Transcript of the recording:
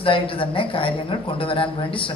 ആയിട്ട് തന്നെ കാര്യങ്ങൾ കൊണ്ടുവരാൻ വേണ്ടി ശ്രമിക്കും.